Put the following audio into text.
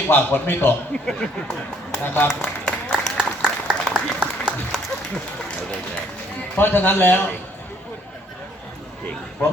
กว่าฝนไม่ตก นะครับ เพราะฉะนั้นแล้ว ผม